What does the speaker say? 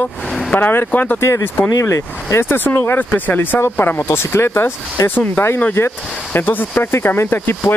Para ver cuánto tiene disponible. Este es un lugar especializado para motocicletas, es un Dynojet, entonces prácticamente aquí